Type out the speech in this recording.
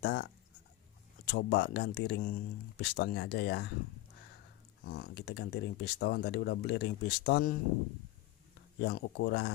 Kita coba ganti ring pistonnya aja ya. Kita ganti ring piston. Tadi udah beli ring piston yang ukuran.